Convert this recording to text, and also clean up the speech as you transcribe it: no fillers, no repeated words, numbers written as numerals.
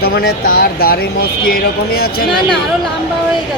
মানে তার দাড়ি মোচ কি এরকমই আছে? না না, আরো লম্বা হয়ে গেছে।